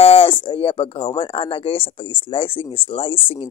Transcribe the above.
Unya pagkahuman ana, guys, sa pag-slicing slicing.